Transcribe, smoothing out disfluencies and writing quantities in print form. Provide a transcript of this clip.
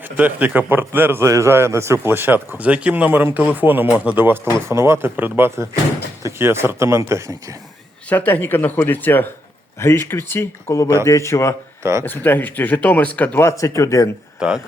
Техніка партнер заїжджає на цю площадку. За яким номером телефону можна до вас телефонувати, придбати такий асортимент техніки? Вся техніка знаходиться в Гришківці, коло Бердичева. Так. СМТ Гришківці, Житомирська, 21. Так.